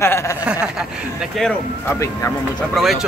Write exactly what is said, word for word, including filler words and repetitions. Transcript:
Te quiero. Papi, te amo mucho. Buen provecho.